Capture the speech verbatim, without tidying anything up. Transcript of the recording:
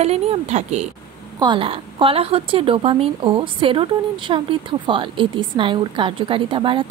Selenium থাকে। কলা। কলা হচ্ছে ডোপামিন ও সেরোটোনিন সমৃদ্ধ ফল। এটি স্নায়ুর কার্যকারিতা বাড়াতে।